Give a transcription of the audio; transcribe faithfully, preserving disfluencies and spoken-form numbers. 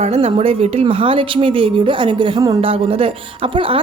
നമ്മുടെ വീട്ടിൽ മഹാലക്ഷ്മി ദേവിയുടെ അനുഗ്രഹം ഉണ്ടാകുന്നത്. അപ്പോൾ ആ.